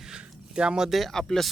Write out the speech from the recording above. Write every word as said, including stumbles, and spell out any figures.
त्यामध्ये आपल्या.